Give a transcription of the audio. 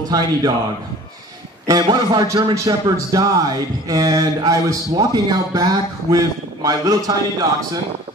Tiny dog. And one of our German Shepherds died, and I was walking out back with my little tiny dachshund.